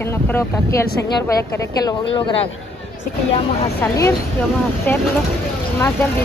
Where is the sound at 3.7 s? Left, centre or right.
Centre.